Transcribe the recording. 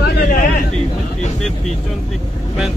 30, 35, 33, 34, 35।